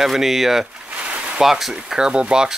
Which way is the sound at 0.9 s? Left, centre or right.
Right.